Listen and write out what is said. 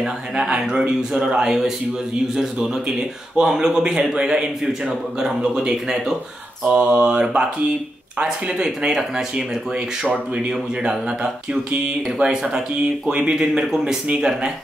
है ना, Android user और iOS users दोनों के लिए, वो हम लोग को भी हेल्प होएगा इन फ्यूचर अगर हम लोग को देखना है तो। और बाकी आज के लिए तो इतना ही रखना चाहिए। मेरे को एक शॉर्ट वीडियो मुझे डालना था, क्योंकि मेरे को ऐसा था कि कोई भी दिन मेरे को मिस नहीं करना है।